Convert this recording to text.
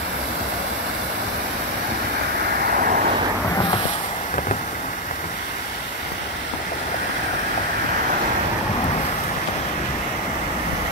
(no speech)